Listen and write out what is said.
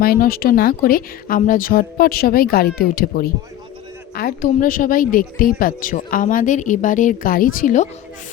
সময় নষ্ট না করে আমরা ঝটপট সবাই গাড়িতে উঠে পড়ি। আর তোমরা সবাই দেখতেই পাচ্ছ আমাদের এবারের গাড়ি ছিল।